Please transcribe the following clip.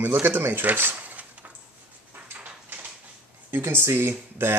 When we look at the matrix, you can see that